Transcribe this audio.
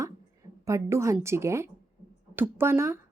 ಪಡ್ಡು ಹಂಚಿಗೆ ತುಪ್ಪನ.